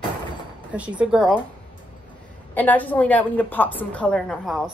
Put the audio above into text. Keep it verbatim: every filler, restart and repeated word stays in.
because she's a girl. And not just only that, we need to pop some color in our house.